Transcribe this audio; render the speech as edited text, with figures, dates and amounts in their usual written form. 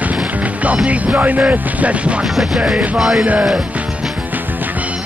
Kto z nich zbrojny przetrwa trzeciej wojny?